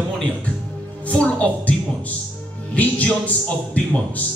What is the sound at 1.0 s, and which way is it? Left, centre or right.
Music, centre.